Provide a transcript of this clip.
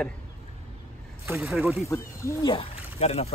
So you just gotta go deep with it. Yeah, got enough.